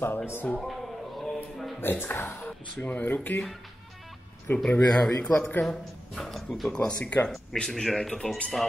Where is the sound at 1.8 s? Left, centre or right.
Left.